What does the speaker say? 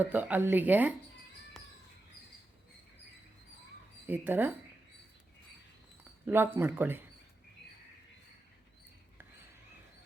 ಅಲ್ಲಿಗೆ ಈ ಥರ ಲಾಕ್ ಮಾಡ್ಕೊಳ್ಳಿ.